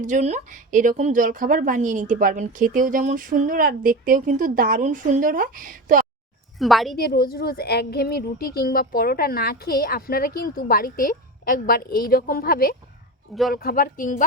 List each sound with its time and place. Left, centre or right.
0.0 s a woman's voice: right
6.6 s a woman's voice: centre
6.9 s a woman's voice: left